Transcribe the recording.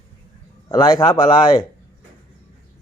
อะไรครับอะไร